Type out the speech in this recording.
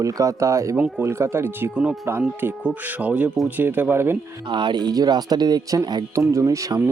কলকাতা এবং কলকাতার যে কোনো প্রান্তে খুব সহজে পৌঁছে যেতে পারবেন। আর এই যে রাস্তাটি দেখছেন, একদম জমির সামনে।